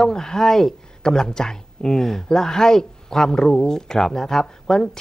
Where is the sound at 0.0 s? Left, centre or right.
Centre.